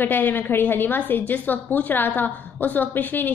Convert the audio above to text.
कटहरे में खड़ी हलीमा से जिस वक्त पूछ रहा था उस वक्त पिछली।